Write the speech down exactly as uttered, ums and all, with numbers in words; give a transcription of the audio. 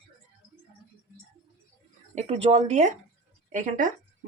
একটু জল দিয়ে এখানটা।